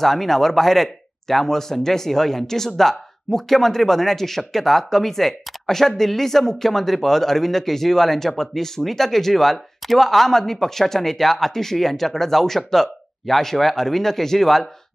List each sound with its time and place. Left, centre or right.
0.0 s speech: centre